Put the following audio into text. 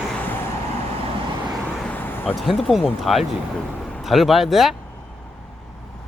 아, 핸드폰 보면 다 알지. 달을 봐야 돼?